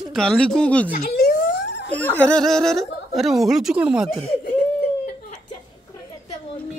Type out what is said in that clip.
କାଲି କ'ଣ କହୁଥିଲି? ଆରେ ଆରେ ଆରେ ଆରେ ଆରେ, ଓହଳୁଛୁ କ'ଣ ମୋ ହାତରେ?